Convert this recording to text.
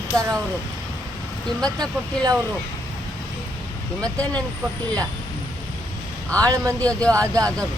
ಅವರು ಕಿಮ್ಮತ್ತ ಕೊಟ್ಟಿಲ್ಲ, ಅವರು ಕಿಮ್ಮತ್ತೇ ನನಗೆ ಕೊಟ್ಟಿಲ್ಲ. ಆಳು ಮಂದಿ ಅದು ಅದು ಆದರು.